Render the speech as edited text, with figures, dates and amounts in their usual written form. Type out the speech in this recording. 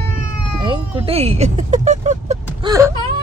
कुठे?